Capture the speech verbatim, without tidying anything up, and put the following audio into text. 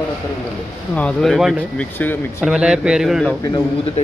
ആ, അത് ഒരുപാടുണ്ട്. മിക്സ് മിക്സ് പല പല പേരുകളുണ്ടാവും. പിന്നെ ഊത്.